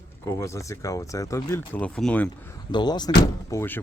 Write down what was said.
Кого зацікавив цей автомобіль, телефонуємо до власника по вище.